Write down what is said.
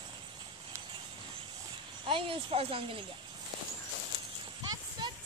I think as far as I'm gonna get.